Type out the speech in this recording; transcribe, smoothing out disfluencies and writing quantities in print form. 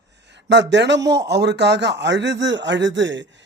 நான் தினமும் அவருக்காக அழுது அழுது.